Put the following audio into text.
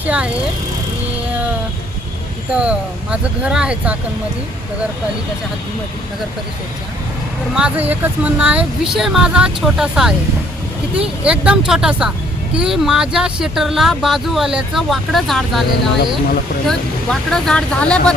आहे. मी इथं माझं घर आहे चाकणमध्ये, नगरपालिकाच्या हद्दीमध्ये, नगर परिषदच्या. तर माझं एकच म्हणणं आहे, विषय माझा छोटासा आहे, किती एकदम छोटासा, की माझ्या शेटरला बाजूवाल्याचं वाकडं झाड झालेलं आहे. तर वाकडं झाड झाल्याबद्दल.